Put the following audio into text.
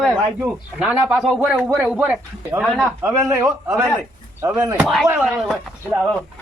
વાગ્યું. ના ના, પાછો ઉભો રે, ઉભો રે, ઉભો રે. ના ના. હવે નહીં હો, હવે નહીં, હવે નહીં. ઓય, ઓય, ઓય, ઓય. એટલે હવે.